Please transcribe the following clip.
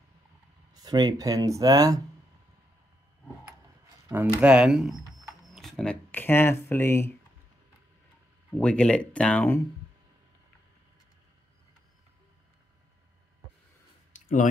Three pins there. And then I'm just going to carefully wiggle it down.